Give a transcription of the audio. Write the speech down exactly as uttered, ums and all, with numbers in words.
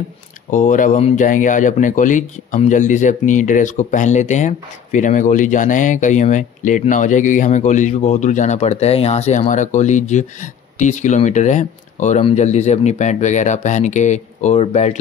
और अब हम जाएंगे आज अपने कॉलेज। हम जल्दी से अपनी ड्रेस को पहन लेते हैं, फिर हमें कॉलेज जाना है, कहीं हमें लेट ना हो जाए, क्योंकि हमें कॉलेज भी बहुत दूर जाना पड़ता है। यहाँ से हमारा कॉलेज तीस किलोमीटर है। और हम जल्दी से अपनी पैंट वगैरह पहन के और बेल्ट।